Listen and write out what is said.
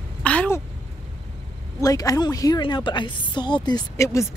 I don't hear it now, but I saw this. It was